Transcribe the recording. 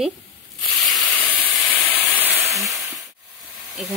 এখানে।